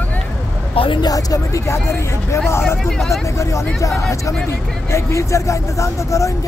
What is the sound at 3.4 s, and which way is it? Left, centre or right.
Speech, left.